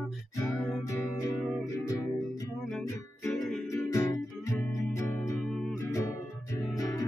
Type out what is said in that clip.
Ng ngiti.